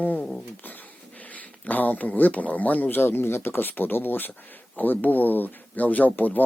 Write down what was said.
А липу нормально взяв, мені, наприклад, сподобалося. Коли було, я взяв по два.